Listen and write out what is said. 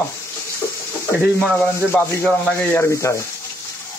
এটি মনে করেন যে বাজি করার লাগে ইয়ার ভিতরে।